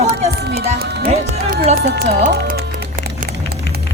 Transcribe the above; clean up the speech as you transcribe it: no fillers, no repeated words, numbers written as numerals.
번이었습니다. 네. 로즈를 불렀었죠.